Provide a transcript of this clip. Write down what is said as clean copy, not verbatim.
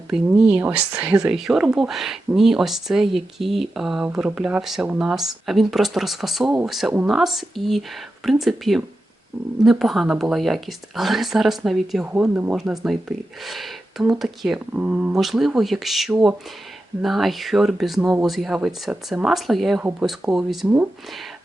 Ні ось цей з iHerb, ні ось цей, який вироблявся у нас. А він просто розфасовувався у нас і, в принципі, непогана була якість, але зараз навіть його не можна знайти. Тому таке, можливо, якщо на iHerb знову з'явиться це масло, я його обов'язково візьму.